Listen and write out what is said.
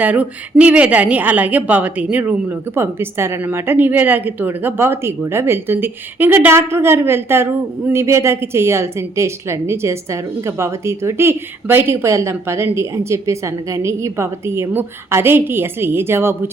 నివేదాని అలాగే భవతిని రూమ్లోకి పంపిస్తారనమాట. నివేదాకి తోడుగా భవతి కూడా వెళ్తుంది. ఇంకా డాక్టర్ గారు వెళ్తారు, నివేదాకి చేయాల్సిన టెస్టులన్నీ చేస్తారు. ఇంకా భవతితోటి బయటికి వెళ్దాం పదండి అని చెప్పేసి అనగానే ఈ భవతి ఏమో అదేంటి అసలు ఏ జవాబు